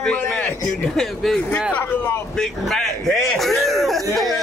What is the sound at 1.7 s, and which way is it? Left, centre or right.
Speech, left.